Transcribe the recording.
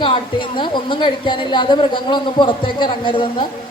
കാട്ടിൽ നിന്ന് ഒന്നും കഴിക്കാനില്ലാതെ മൃഗങ്ങളൊന്നും പുറത്തേക്ക് ഇറങ്ങരുതെന്ന്.